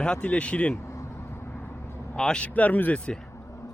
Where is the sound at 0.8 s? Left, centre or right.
Left.